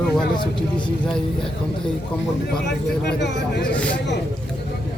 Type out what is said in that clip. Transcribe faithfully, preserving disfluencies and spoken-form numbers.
ওয়ালে ছুটি দিছি, যাই এখন যাই কম্বল।